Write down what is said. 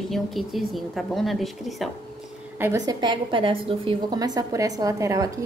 De um kitzinho, tá bom? Na descrição. Aí você pega o pedaço do fio, vou começar por essa lateral aqui,